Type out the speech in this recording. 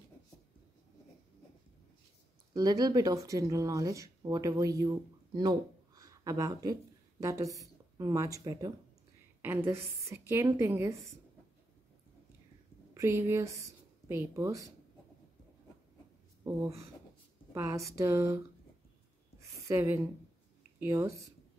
Little bit of general knowledge, whatever you know about it, that is much better. And the second thing is previous papers of past 7 years.